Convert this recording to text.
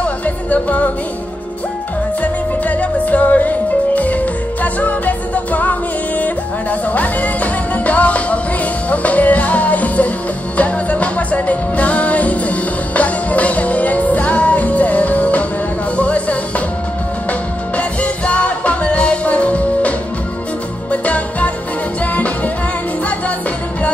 Blessings upon me. And send me if you tell you my story. Just show blessings upon me. And that's how I be giving the glory. I'm delighted. Jah knows I'm passion ignited. God, if you get me excited. Coming like a potion. Blessings are for my life. But thank God for the journey, the earnings are just for the blood.